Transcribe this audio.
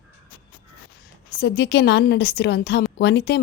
ಸದ್ಯಕ್ಕೆ ನಾನು ನಡೆಸ್ತಿರುವಂಥ ವನಿತೆ.